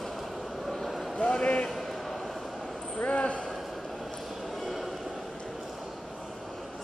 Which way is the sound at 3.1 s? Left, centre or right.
Left.